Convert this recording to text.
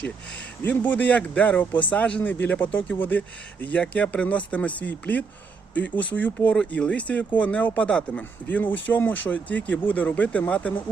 Він буде як дерево, посаджене біля потоків води, яке приноситиме свій плід у свою пору, і листя якого не опадатиме. Він у всьому, що тільки буде робити, матиме.